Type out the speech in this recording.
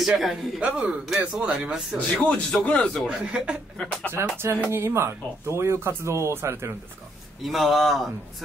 かに。多分ね、そうなりますよね。自業自得なんですよ、俺。ちなみに今どういう活動をされてるんですか？今は、そ